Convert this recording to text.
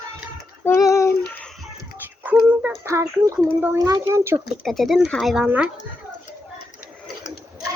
Böyle kumda, parkın kumunda oynarken çok dikkat edin hayvanlar.